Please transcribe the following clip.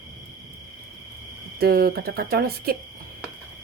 Kita kacau-kacau lah sikit.